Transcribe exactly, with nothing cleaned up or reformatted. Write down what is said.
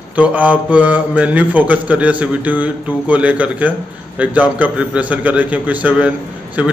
तो आप mainly focus करिए C B T to को लेकर के एग्ज़ाम का प्रिपरेशन कर रहे, क्योंकि सेवन सी।